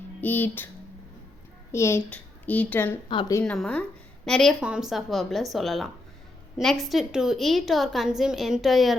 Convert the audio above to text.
Eat, ate, eaten அப்படின்னு நம்ம நிறைய ஃபார்ம்ஸ் ஆஃப் வேர்பில் சொல்லலாம். Next, to eat or consume entire.